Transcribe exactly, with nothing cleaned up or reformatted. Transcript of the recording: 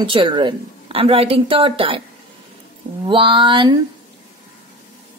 Children. I'm writing third time. One.